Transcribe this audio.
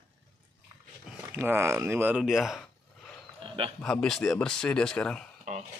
Nah, ini baru dia. Dah. Habis dia, bersih dia sekarang. Oh.